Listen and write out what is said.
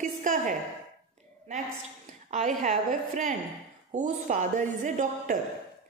किसका है? Next, I have a friend whose father is a doctor.